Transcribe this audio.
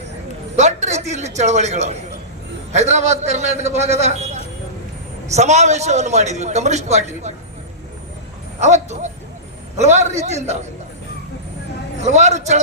ದೊಡ್ಡ ರೀತಿಯಲ್ಲಿ ಚಳವಳಿಗಳು. ಹೈದರಾಬಾದ್ ಕರ್ನಾಟಕ ಭಾಗದ ಸಮಾವೇಶವನ್ನು ಮಾಡಿದ್ವಿ ಕಮ್ಯುನಿಸ್ಟ್ ಪಾರ್ಟಿ. ಅವತ್ತು ಹಲವಾರು ರೀತಿಯಿಂದ ಹಲವಾರು.